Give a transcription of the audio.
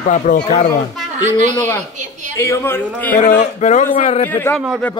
Para provocar, va. Y uno va. Pero vos como la respetás, mejor ve.